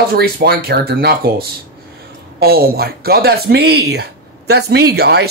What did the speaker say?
How to respawn character Knuckles. Oh my god, that's me! That's me, guys.